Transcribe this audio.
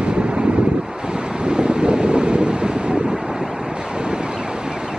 (no speech)